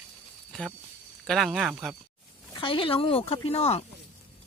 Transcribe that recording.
ครับ กำลังงามครับ ไข่เห็ดละโงกครับพี่น้อง